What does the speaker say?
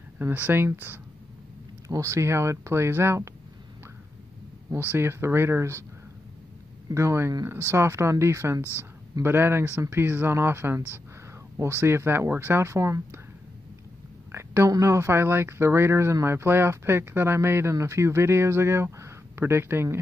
and the Saints. We'll see how it plays out. We'll see if the Raiders going soft on defense, but adding some pieces on offense. We'll see if that works out for them. I don't know if I like the Raiders in my playoff pick that I made in a few videos ago, predicting